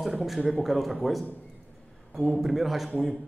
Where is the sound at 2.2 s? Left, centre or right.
Centre.